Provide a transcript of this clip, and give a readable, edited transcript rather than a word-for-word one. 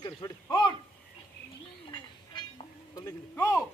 Go.